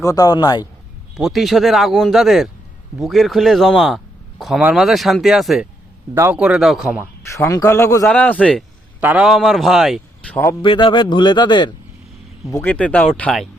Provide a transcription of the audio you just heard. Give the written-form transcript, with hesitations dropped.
কোথাও নাই। প্রতিশোধের আগুন যাদের বুকের খুলে জমা, ক্ষমার মাঝে শান্তি আছে, দাও করে দাও ক্ষমা। সংখ্যালঘু যারা আছে তারাও আমার ভাই, সব ভেদাভেদ ভুলে তাদের বুকেতে তাও ঠাই।